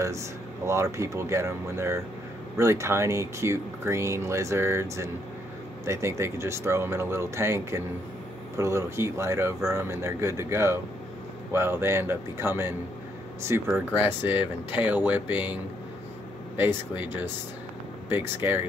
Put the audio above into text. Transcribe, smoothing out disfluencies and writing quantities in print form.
A lot of people get them when they're really tiny, cute green lizards, and they think they could just throw them in a little tank and put a little heat light over them and they're good to go. Well, they end up becoming super aggressive and tail whipping, basically just big scary.